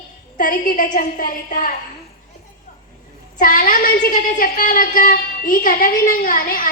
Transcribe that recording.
తరికిట చంతరిత. చాలా మంచి కథ చెప్పావక్క. ఈ కథ వినంగానే.